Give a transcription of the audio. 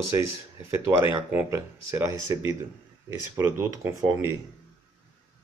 Vocês efetuarem a compra, será recebido esse produto conforme.